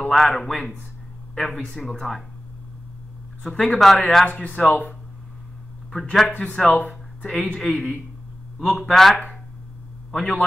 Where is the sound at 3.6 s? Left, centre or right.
Centre.